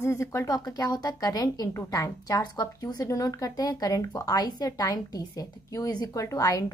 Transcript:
Is equal to आपका क्या होता है, current into time. Charge को आप Q से डिनोट करते हैं, करंट को I से, टाइम T से। तो Q is equal to I into